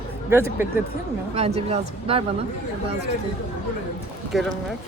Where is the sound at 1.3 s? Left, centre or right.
Right.